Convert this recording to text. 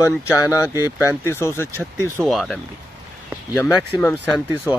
China के 3500 से 3600 RMB या मैक्सिमम 3700।